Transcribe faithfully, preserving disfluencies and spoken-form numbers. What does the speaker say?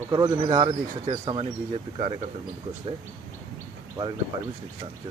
ఒకరోజు నిరాహార దీక్ష చేస్తామని బీజేపీ కార్యకర్తలు ముందుకు వస్తే వాళ్ళకి నేను పర్మిషన్ ఇచ్చాను.